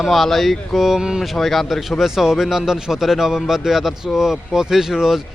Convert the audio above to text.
আলাইকুম, সবাইকে আন্তরিক শুভেচ্ছা ও অভিনন্দন। 17 নভেম্বর 2025 রোজ।